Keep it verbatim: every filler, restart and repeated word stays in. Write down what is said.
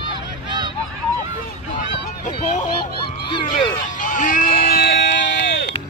Get in there. Yeah!